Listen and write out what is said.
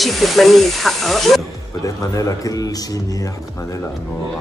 شيء بتتمنيه يتحقق. بدي أتمنى لها كل شيء منيح، بتمنى لها انه.